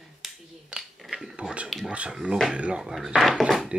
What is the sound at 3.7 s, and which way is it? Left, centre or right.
Speech, right.